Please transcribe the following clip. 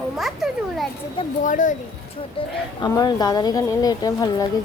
আমার তো চুল আছে, তো বড় ছোট। আমার দাদার এখানে এলে এটা ভালো লাগে।